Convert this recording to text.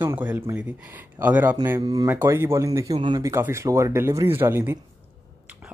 उनको हेल्प मिली थी। अगर आपने मैकॉय की बॉलिंग देखी, उन्होंने भी काफ़ी स्लोअर डिलीवरीज डाली थी।